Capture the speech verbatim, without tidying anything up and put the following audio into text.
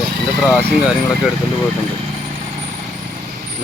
എന്റെ ത്രാസും കാര്യങ്ങളൊക്കെ എടുത്തുകൊണ്ട് പോയിട്ടുണ്ട്.